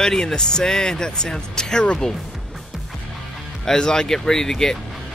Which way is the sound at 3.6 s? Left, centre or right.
Centre.